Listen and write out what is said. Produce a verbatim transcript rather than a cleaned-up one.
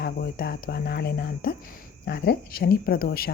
ಆಗೋಯ್ತಾ ಅಥವಾ ನಾಳೆನಾ ಅಂತ. ಆದರೆ ಶನಿ ಪ್ರದೋಷ.